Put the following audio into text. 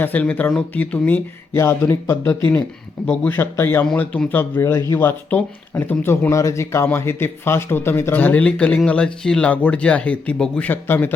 असेल मित्रांनो, ती तुम्ही या आधुनिक पद्धतीने बघू शकता. यामुळे तुमचा वेळही वाचतो आणि तुमचं होणारं जे काम आहे ते फास्ट होतं मित्रांनो. झालेली कलिंगडाची लागवड जी आहे ती बघू शकता मित्रांनो.